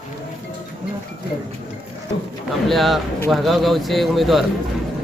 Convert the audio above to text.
आपल्या वाघाव गावचे उमेदवार.